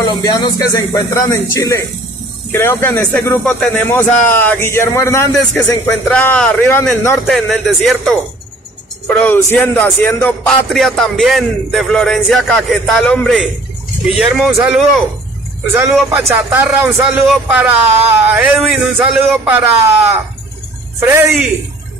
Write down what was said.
Colombianos que se encuentran en Chile. Creo que en este grupo tenemos a Guillermo Hernández, que se encuentra arriba en el norte, en el desierto, produciendo, haciendo patria también de Florencia Caquetá, hombre. Guillermo, un saludo. Un saludo para Chatarra, un saludo para Edwin, un saludo para Freddy.